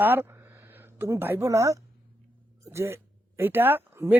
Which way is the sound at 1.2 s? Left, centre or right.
Right.